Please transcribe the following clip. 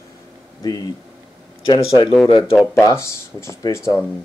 The genocide loader.bas, which is based on